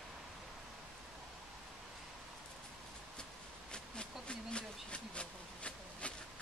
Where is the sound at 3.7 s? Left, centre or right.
Centre.